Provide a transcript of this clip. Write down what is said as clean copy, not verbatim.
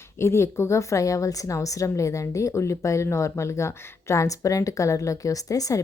ఇది ఎక్కువగా ఫ్రై అవ్వాల్సిన అవసరం లేదండి. ఉల్లిపాయలు నార్మల్గా ట్రాన్స్పరెంట్ కలర్లోకి వస్తే.